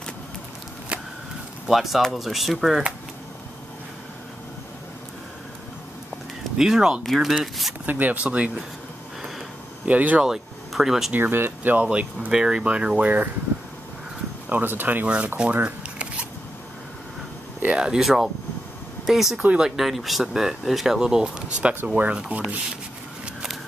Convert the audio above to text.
Black Salvos are super. These are all near mint. I think they have something. Yeah, these are all like pretty much near mint. They all have like very minor wear. That one has a tiny wear in the corner. Yeah, these are all basically like 90% mint. They just got little specks of wear in the corners.